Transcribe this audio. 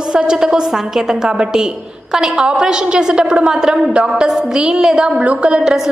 స్వచ్ఛతకు సంకేతం కాబట్టి. కానీ ఆపరేషన్ చేసేటప్పుడు మాత్రం డాక్టర్స్ గ్రీన్ లేదా blue colour dress.